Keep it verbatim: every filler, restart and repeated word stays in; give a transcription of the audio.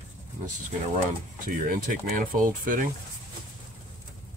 And this is gonna run to your intake manifold fitting.